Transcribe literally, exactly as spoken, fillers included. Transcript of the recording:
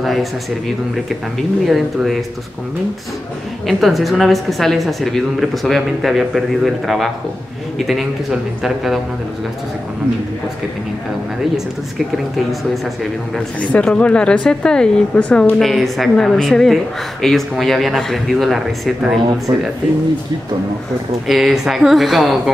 Esa servidumbre que también vivía dentro de estos conventos. Entonces, una vez que sale esa servidumbre, pues obviamente había perdido el trabajo y tenían que solventar cada uno de los gastos económicos que tenían cada una de ellas. Entonces, ¿qué creen que hizo esa servidumbre al salir? Se robó la receta y puso una, Exactamente. Una dulcería. Ellos, como ya habían aprendido la receta del dulce No, fue de ate. Finiquito, no fue robo. Exacto, fue como, como